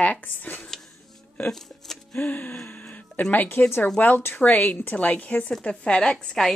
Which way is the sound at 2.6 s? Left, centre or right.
Left.